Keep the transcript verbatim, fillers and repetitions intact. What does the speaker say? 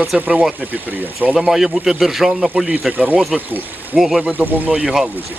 Це приватне підприємство, але має бути державна політика розвитку вуглевидобувної галузі.